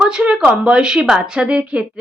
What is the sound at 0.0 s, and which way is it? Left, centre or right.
A woman's voice, centre.